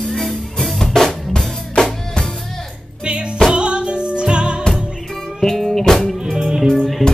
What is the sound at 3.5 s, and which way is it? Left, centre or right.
Music, right.